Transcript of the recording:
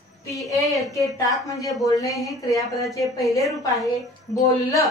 TALK talk म्हणजे बोलणे हे क्रियापदाचे पहिले रूप आहे. बोललं.